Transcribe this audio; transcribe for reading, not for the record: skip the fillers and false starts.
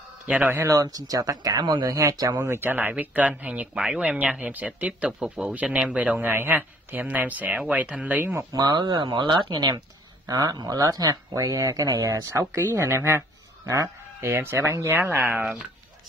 Dạ rồi, hello, em xin chào tất cả mọi người ha. Chào mọi người trở lại với kênh Hàng Nhật Bãi của em nha. Thì em sẽ tiếp tục phục vụ cho anh em về đồ nghề ha. Thì hôm nay em sẽ quay thanh lý một mớ mỏ lết nha anh em. Đó, mỏ lết ha. Quay cái này 6 kg nha anh em ha. Đó, thì em sẽ bán giá là